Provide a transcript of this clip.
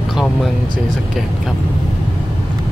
เข้าเมืองศรีสะเกษครับ